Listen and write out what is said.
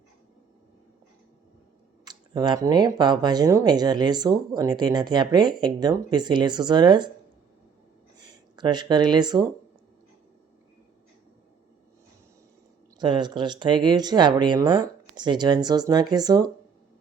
હવે આપણે પાવભાજીનું મેજર લેશું અને તેનાથી આપણે એકદમ પીસી લેશું, સરસ ક્રશ કરી લેશું. સરસ ક્રશ થઈ ગયું છે. આપણે એમાં શેઝવાન સોસ નાખીશું.